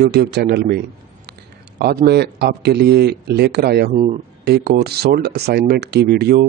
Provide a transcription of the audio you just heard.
YouTube channel में। आज मैं आपके लिए लेकर आया हूं एक और सोल्ड असाइनमेंट की वीडियो।